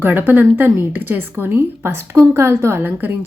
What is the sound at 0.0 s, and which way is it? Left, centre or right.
A woman's voice, right.